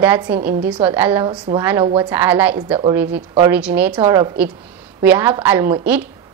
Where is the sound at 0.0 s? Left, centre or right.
Centre.